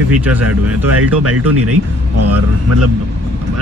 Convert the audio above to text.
Features add हुए हैं। तो एल्टो बेल्टो नहीं रही और मतलब।